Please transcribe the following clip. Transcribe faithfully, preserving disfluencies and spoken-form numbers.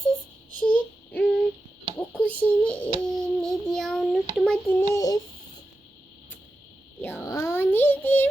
Siz şeyi hmm, okul şeyini e, neydi ya, unuttum, hadi ne? Ya neydi?